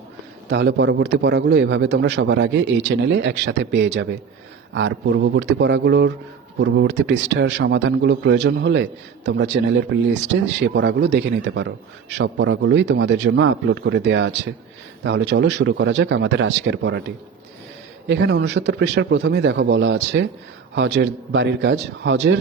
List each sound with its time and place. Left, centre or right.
0.5 s a man's voice: right
18.1 s a man's voice: right